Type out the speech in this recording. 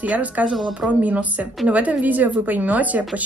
Я рассказывала про минусы. Но в этом видео вы поймете, почему.